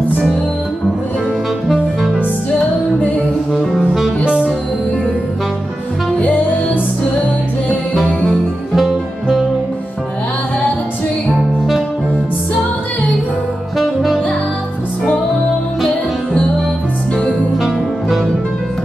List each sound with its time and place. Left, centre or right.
1.7 s music: centre
3.0 s music: left
6.1 s music: left
8.0 s music: left
8.3 s music: centre
11.2 s music: centre
13.7 s saxophone: centre